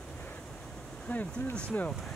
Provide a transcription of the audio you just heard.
I am through the snow.